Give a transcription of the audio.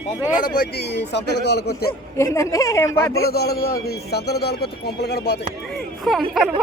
కొంపలు పోద్ది ఈ సంతల దోలకొస్తే. ఏంటంటే ఏం పోద్ది? కొంపల దోలకు, ఈ సంతల దోలకొస్తే కొంపలు కూడా పోతాయి. కొంపలు.